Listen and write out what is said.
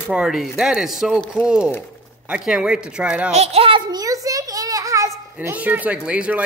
Party. That is so cool. I can't wait to try it out. It has music and it has... And it shoots like laser lights.